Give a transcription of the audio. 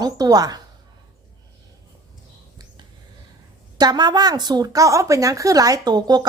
ตัว จะมาว่างสูตรเก่าเอาเป็นหยังคือหลายตัวกว่า